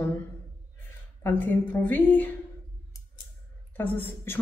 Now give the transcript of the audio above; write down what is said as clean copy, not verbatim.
Pantene Pro V. Das ist, ich